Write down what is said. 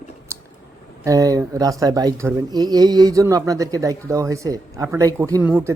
রাস্তায় বাইক ধরবেন। এই জন্য আপনাদেরকে দায়িত্ব দেওয়া হয়েছে। আপনারা এই কঠিন মুহূর্তে।